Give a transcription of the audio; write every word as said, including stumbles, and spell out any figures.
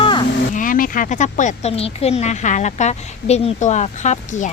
แม่ค้าก็จะเปิดตรงนี้ขึ้นนะคะ แล้วก็ดึงตัวครอบเกียร์